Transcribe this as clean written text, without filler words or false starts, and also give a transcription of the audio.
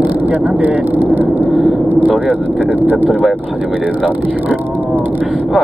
いや、なんで？とりあえず手っ取り早く始めれるなっていう。まあ。